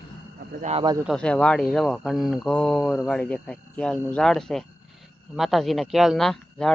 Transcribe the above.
આપણે તો આ બાજુ તો છે વાડી, જવો ઘનઘોર વાડી દેખાય. કેળનું ઝાડ છે, માતાજીના કેળના ઝાડ.